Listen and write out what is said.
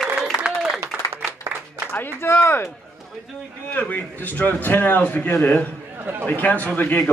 How you doing? We're doing good. We just drove 10 hours to get here. They cancelled the gig.